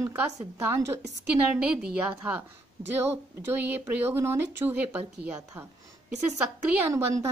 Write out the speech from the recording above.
का सिद्धांत जो स्किनर ने दिया था, जो ये प्रयोग उन्होंने चूहे पर किया था। इसे सक्रिय अनुबंधन।